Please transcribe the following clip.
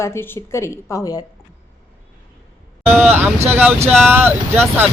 बाधित शेतकरी पाहूयात. आमच्या गावच्या ज्या सात